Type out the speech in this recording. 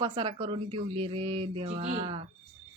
पसारा करून ठेवली रे देवा.